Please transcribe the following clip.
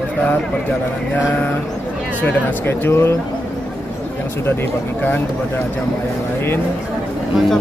Ustaz, perjalanannya sesuai dengan schedule yang sudah dibagikan kepada jamaah yang lain.